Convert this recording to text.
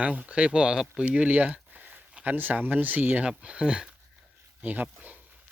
เคยพ่อครับปุ๋ยยูเรีย 1,300 1,400นะครับ นี่ครับ